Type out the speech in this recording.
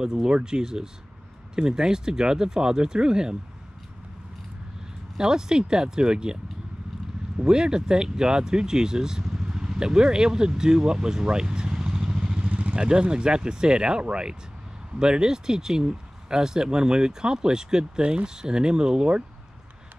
Of the Lord Jesus, giving thanks to God the Father through him. Now let's think that through again. We're to thank God through Jesus that we're able to do what was right. Now it doesn't exactly say it outright, but it is teaching us that when we accomplish good things in the name of the Lord,